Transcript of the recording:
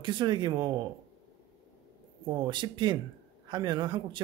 기술력이 뭐 10핀 하면은 한국.